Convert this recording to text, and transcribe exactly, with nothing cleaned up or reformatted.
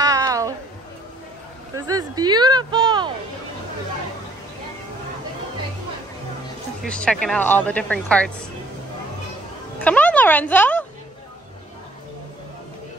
Wow. This is beautiful. He's checking out all the different carts. Come on, Lorenzo.